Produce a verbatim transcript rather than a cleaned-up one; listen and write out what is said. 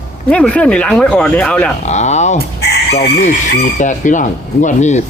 นี่มันขึ้นนี่หลังไว้อ่อนนี่เอาแล้ว เอาเจ้ามือฉี่แตกพี่น้องงวดนี้